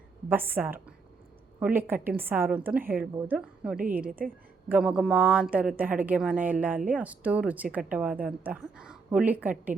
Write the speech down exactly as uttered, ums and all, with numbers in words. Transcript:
ಬಸ್ಸಾರು, ಹುರುಳಿಕಟ್ಟಿನ ಸಾರು ಅಂತಲೂ ಹೇಳ್ಬೋದು. ನೋಡಿ, ಈ ರೀತಿ ಘಮ ಘಮ ಅಂತ ಇರುತ್ತೆ ಅಡುಗೆ ಮನೆಯೆಲ್ಲ ಅಲ್ಲಿ, ಅಷ್ಟು ರುಚಿಕಟ್ಟವಾದಂತಹ ಹುರುಳಿಕಟ್ಟಿನ.